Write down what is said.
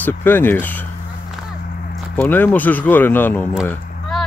Se penješ? Pa ne možeš gore, nano moja.